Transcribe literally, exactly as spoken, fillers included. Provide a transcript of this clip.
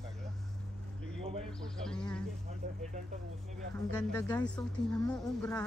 Ayan. Ang ganda, guys. Oh, tingnan mo. Oh, grabe.